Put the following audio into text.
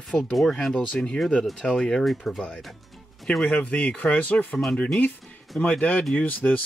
Full door handles in here that Italieri provide. Here we have the Chrysler from underneath, and my dad used this